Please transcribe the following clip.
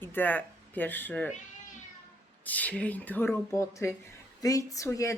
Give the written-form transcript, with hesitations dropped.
Idę pierwszy dzień do roboty. Wyjcuję.